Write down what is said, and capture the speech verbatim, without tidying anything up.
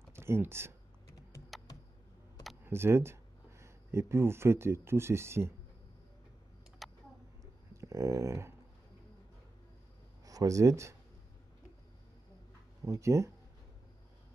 Int z, et puis vous faites tout ceci euh, fois z. Ok.